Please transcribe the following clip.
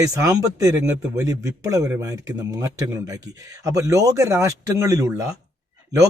സാമ്പത്തിക രംഗത്ത് വലിയ വിപ്ലവകരമായിരിക്കുന്ന മാറ്റങ്ങളുണ്ടാക്കി. അപ്പോൾ ലോകരാഷ്ട്രങ്ങളിലുള്ള